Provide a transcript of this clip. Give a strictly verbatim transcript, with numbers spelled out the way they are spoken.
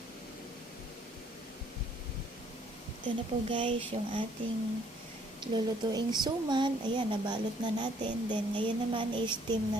Ito na po guys yung ating lulutuing suman. Ayan, nabalot na natin. Then ngayon naman, i-steam na.